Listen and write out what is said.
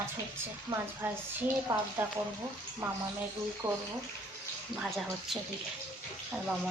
মাছ হচ্ছে, মাছ ভাজছি, পাবদা করব, মামামের রুই করব, ভাজা হচ্ছে ওদিকে। আর মামা।